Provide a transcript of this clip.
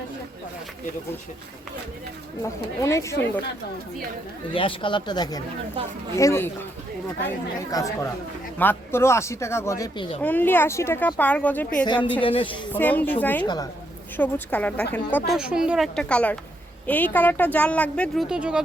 এরকম শেড। দেখেন, অনেক সুন্দর। এই যে অ্যাশ কালারটা দেখেন, ইউনিক, পুরোটাই কাজ করা। মাত্র 80 টাকা গজে পেয়ে যাবেন। অনলি 80 টাকা পার গজে পেয়ে যাচ্ছেন। সেম ডিজাইনের। Same design, colour. সবুজ কালার। দেখেন কত সুন্দর একটা কালার। এই কালারটা যার লাগবে দ্রুত যোগাযোগ।